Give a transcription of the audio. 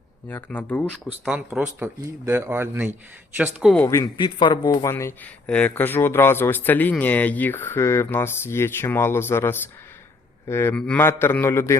Як на беушку, стан просто ідеальний. Частково він підфарбований. Кажу одразу, ось ця лінія, їх в нас є чимало зараз. Метр 01.